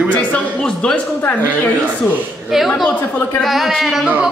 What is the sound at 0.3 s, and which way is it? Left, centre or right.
Speech, centre.